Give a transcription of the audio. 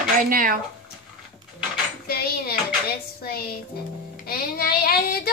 Right now. So, you know, this place. And I added a